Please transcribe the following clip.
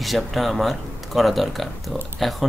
হিসাবটা আমার করা দরকার। তো এখন